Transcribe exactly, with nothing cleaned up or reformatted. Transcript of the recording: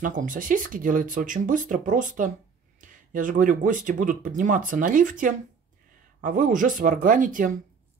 Чесноком сосиски делается очень быстро, просто. Я же говорю, гости будут подниматься на лифте, а вы уже сварганите.